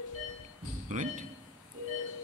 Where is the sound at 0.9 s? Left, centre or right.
Right.